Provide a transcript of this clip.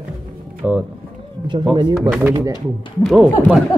Instruction menu, but you don't need that. Boom. Oh, come on.